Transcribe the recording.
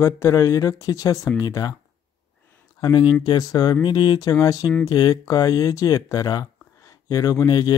그것들을 일으키셨습니다. 하느님께서 미리 정하신 계획과 예지에 따라 여러분에게